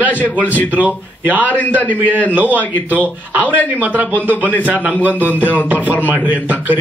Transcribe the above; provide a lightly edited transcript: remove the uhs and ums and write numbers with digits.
ನಿರಾಶೆಗೊಳಿಸಿದ್ರು, ಯಾರಿಂದ ನಿಮಗೆ ನೋವಾಗಿತ್ತು, ಅವರೇ ನಿಮ್ಮ ಹತ್ರ ಬಂದು ಬನ್ನಿ ಸರ್ ನಮ್ಗೊಂದು ಒಂದು ಪರ್ಫಾರ್ಮ್ ಮಾಡ್ರಿ ಅಂತ ಕರಿ.